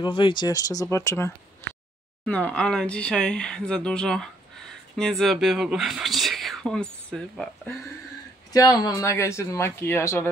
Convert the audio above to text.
Bo wyjdzie jeszcze, zobaczymy. No, ale dzisiaj za dużo nie zrobię w ogóle, patrzcie, jak mam syfa. Chciałam wam nagrać ten makijaż, ale